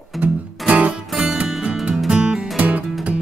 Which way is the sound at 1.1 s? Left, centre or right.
Centre.